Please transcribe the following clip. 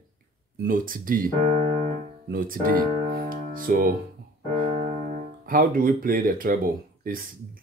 Note D, note D. So how do we play the treble? It's